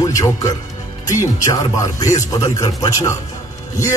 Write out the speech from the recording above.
झोंक कर 3-4 बार भेस बदल कर बचना, ये।